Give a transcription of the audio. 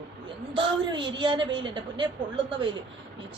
എന്താ ഒരു എരിയാന വെയിൽ, എന്റെ പൊന്നെ പൊള്ളുന്ന വെയിൽ. ഈ.